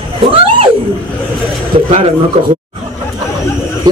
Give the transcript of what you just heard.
¡Ay! Te paran, no cojo.